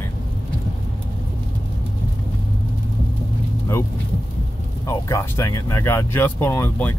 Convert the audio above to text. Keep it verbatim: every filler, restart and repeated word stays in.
Nope. Oh gosh dang it. And that guy just put on his blinker.